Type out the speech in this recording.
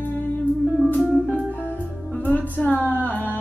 The time.